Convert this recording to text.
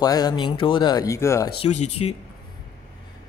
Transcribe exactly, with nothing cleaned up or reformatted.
淮河明州的一个休息区。